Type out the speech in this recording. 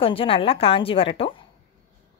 கொஞ்சம் நல்லா காஞ்சி வரட்டும்.